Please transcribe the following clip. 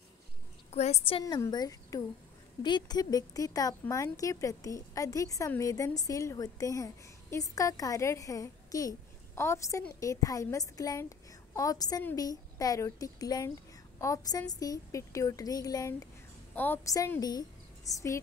Question number 2, वृद्ध व्यक्ति तापमान के प्रति अधिक संवेदनशील होते हैं, इसका कारण है कि option A thymus gland, option B parotid gland, option C pituitary gland, option D sweat।